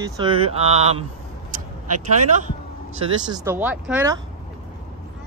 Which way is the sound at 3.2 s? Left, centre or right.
Centre.